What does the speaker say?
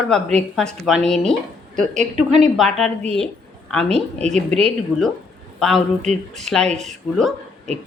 বা ব্রেকফাস্ট বানিয়ে নিই। তো একটুখানি বাটার দিয়ে আমি এই যে ব্রেডগুলো, পাউরুটির স্লাইসগুলো।